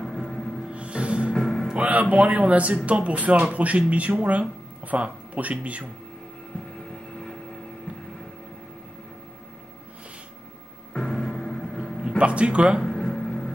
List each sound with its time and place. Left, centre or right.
0.0 s music: centre
0.7 s music: right
1.3 s music: centre
1.8 s speech: right
10.9 s music: centre
12.2 s speech: right
12.8 s a sound: centre